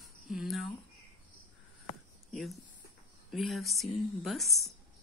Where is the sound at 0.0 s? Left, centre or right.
Centre.